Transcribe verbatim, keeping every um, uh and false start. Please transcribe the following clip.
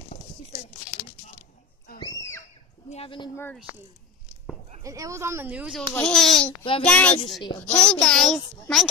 He said, uh, we have an emergency. And it was on the news. It was like, Hey, we have an guys. emergency. Hey guys, my.